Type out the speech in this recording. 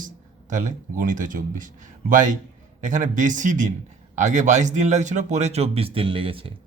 তাহলে গুণিত 24 বাই এখানে বেশি দিন, আগে 22 দিন লাগছিল, পরে 24 দিন লেগেছে।